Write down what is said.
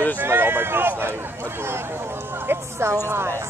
In like all my groups, and I adore It's so hot.